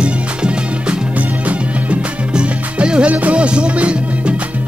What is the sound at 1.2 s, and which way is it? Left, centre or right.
Music, right.